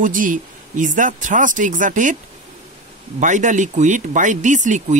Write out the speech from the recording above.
G is the thrust exerted by the liquid, by this liquid.